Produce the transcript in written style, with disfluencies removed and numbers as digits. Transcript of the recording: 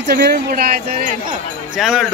मेरो पनि फोटो आएछ अरे होइन। च्यानल।